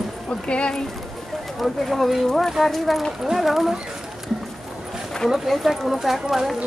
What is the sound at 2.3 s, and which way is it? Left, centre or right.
Speech, centre.